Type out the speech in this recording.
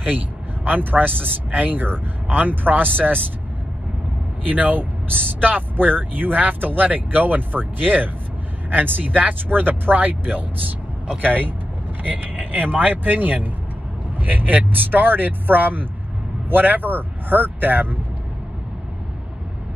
Hate, unprocessed anger, unprocessed, you know, stuff where you have to let it go and forgive. And see, that's where the pride builds, okay? In my opinion, it started from whatever hurt them.